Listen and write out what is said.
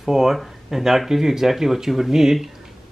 4, and that give you exactly what you would need.